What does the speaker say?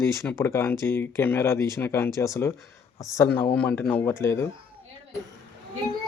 తీసినప్పుడు కాంచి, కెమెరా తీసిన కాంచి అసలు అస్సలు నవ్వమంటే నవ్వట్లేదు.